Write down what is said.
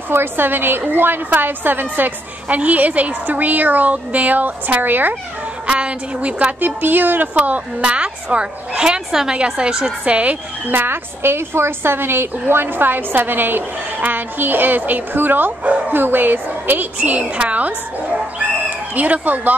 478-1576, and he is a 3-year-old male terrier. And we've got the beautiful Max, or handsome, I guess I should say, Max, A478-1578, and he is a poodle who weighs 18 pounds. Beautiful long.